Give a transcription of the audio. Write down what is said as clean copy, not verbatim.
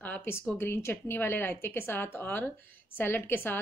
आप इसको ग्रीन चटनी वाले रायते के साथ और सैलड के साथ।